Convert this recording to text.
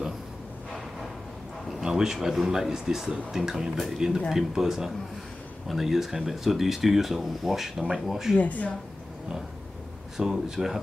Now, which I don't like is this thing coming back again, the pimples on the ears coming back. So do you still use a wash, the mic wash? Yes. Yeah. So it's very hard.